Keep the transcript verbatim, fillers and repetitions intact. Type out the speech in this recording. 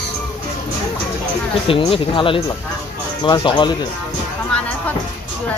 ไม่ถึงไม่ถึงห้าร้อยลิตรหรอก ประมาณสองร้อยลิตรเนี่ย ประมาณนั้นเขาอยู่